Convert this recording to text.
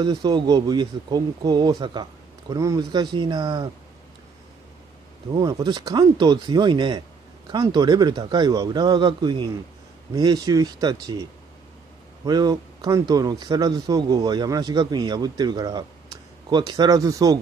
津総合 VS 金光大阪。これも難しいな。どうな、今年関東強いね。関東レベル高いわ。浦和学院、明秀日立。これを関東の木更津総合は山梨学院破ってるから、ここは木更津総合。